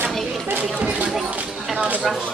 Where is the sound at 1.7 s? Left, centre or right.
Right.